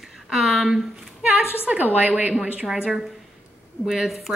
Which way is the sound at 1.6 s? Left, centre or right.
Right.